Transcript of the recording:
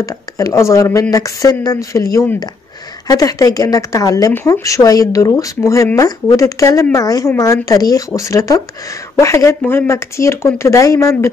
الأصغر منك سنا في اليوم ده. هتحتاج انك تعلمهم شوية دروس مهمة وتتكلم معاهم عن تاريخ أسرتك وحاجات مهمة كتير كنت دايما.